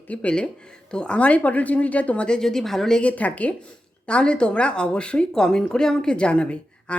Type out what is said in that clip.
পেলে। তো আমার এই পটল চিংড়িটা তোমাদের যদি ভালো লেগে থাকে তাহলে তোমরা অবশ্যই কমেন্ট করে আমাকে জানাবে। আর